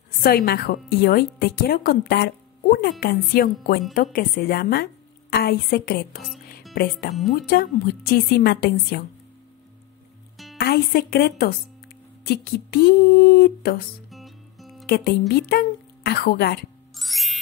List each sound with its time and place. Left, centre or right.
0.2 s a woman's voice: left
10.3 s music: centre
10.6 s a woman's voice: left
14.1 s music: centre
14.9 s a woman's voice: left
16.9 s music: centre